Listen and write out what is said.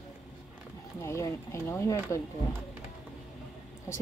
Yeah, I know you're a good girl.